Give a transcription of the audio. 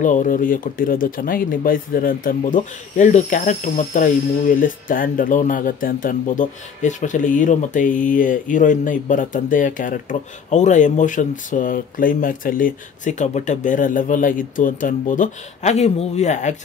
ಅವರವರಿಗೆ ಕೊಟ್ಟಿರೋದು ಚೆನ್ನಾಗಿ ನಿಭಾಯಿಸಿದ್ದಾರೆ ಅಂತ ಅನ್ಬೋದು. ಎರಡು ಕ್ಯಾರೆಕ್ಟರ್ ಮಾತ್ರ ಈ ಮೂವಿಯಲ್ಲಿ ಸ್ಟ್ಯಾಂಡ್ ಅಲೋನ್ ಆಗುತ್ತೆ ಅಂತ ಅನ್ಬೋದು. ಎಸ್ಪೆಷಲಿ ಹೀರೋ ಮತ್ತು ಈ ಹೀರೋಯಿನ್ನ ಇಬ್ಬರ ತಂದೆಯ ಕ್ಯಾರೆಕ್ಟ್ರು, ಅವರ ಎಮೋಷನ್ಸ್ ಕ್ಲೈಮ್ಯಾಕ್ಸಲ್ಲಿ ಸಿಕ್ಕಾಪಟ್ಟೆ ಬೇರೆ ಲೆವೆಲ್ ಆಗಿತ್ತು ಅಂತ ಅನ್ಬೋದು. ಹಾಗೆ ಮೂವಿಯ ಆ್ಯಕ್ಷನ್.